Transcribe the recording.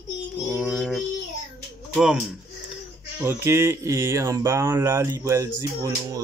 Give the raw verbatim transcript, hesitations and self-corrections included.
Point com. Ok, e anba la li pral di pou nou.